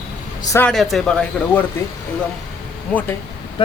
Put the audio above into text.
साड्याचं आहे बघा इकडं वरती एकदम मोठे.